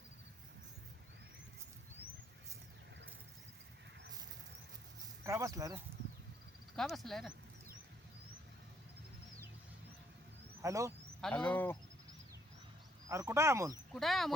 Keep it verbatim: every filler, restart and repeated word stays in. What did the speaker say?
काय बसला रे? का बसलाय रे? हॅलो. हॅलो. अरे कुठं आहे अमोल? कुठं आहे अमोल?